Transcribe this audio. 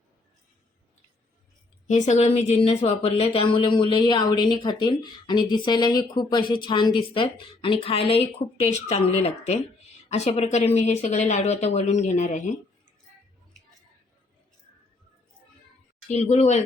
हे सगळं मी जिन्नस वापरले, त्यामुळे मुलंही आवडीने खातील आणि दिसायलाही खूप असे छान दिसतात आणि खायलाही खूप टेस्ट चांगली लागते. अशा प्रकारे मी हे सगळे लाडू आता वळून घेणार आहे. तिळगुळ.